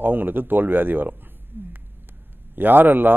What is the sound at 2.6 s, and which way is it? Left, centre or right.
Speech, right.